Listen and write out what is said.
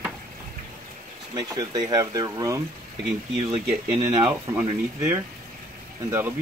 Just make sure that they have their room. They can easily get in and out from underneath there, and that'll be